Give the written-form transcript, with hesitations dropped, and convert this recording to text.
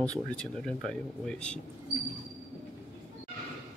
所是景德镇白釉，我也信。